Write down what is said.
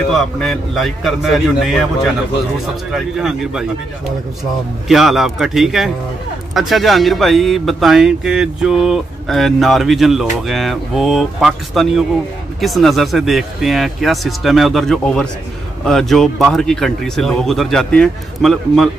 तो आपने लाइक करना है, जो नए हैं वो चैनल को जरूर सब्सक्राइब। जहांगीर भाई, वालेकुम सलाम। क्या हाल है आपका? ठीक है। अच्छा जहांगीर भाई, बताएं कि जो नॉर्वेजियन लोग हैं वो पाकिस्तानियों को किस नज़र से देखते हैं, क्या सिस्टम है उधर जो बाहर की कंट्री से लोग उधर जाते हैं, मतलब।